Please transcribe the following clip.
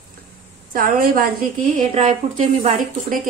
चाळोळी भाजली की हे ड्रायफ्रूटचे मी बारीक तुकडे.